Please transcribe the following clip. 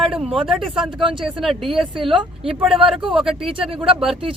మొదటి సంతకం చేసిన డిఎస్సిలో ఇప్పటి వరకు ఒక టీచర్ని కూడా భర్తీ.